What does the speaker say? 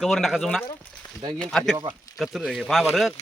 Cover नका जाऊ ना. अरे ते कचर हे पहा बरं.